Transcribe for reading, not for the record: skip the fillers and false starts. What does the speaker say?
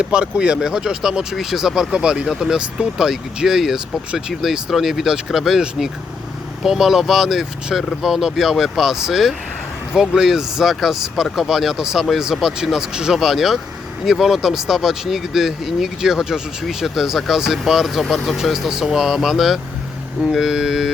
Parkujemy, chociaż tam oczywiście zaparkowali. Natomiast tutaj, gdzie jest po przeciwnej stronie widać krawężnik pomalowany w czerwono-białe pasy. W ogóle jest zakaz parkowania, to samo jest, zobaczcie, na skrzyżowaniach. I nie wolno tam stawać nigdy i nigdzie, chociaż oczywiście te zakazy bardzo, bardzo często są łamane.